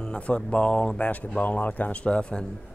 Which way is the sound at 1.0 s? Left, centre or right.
Left.